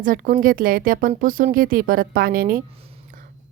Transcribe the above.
झटकून घेतल्या आहे, त्या पण पुसून घेते परत पाण्याने.